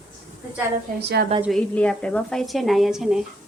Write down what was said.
તો ચાલો ફ્રેન્ડ્સ, આ બાજુ ઈડલી આપણે બફાઈ છે ને અહીંયા છે ને.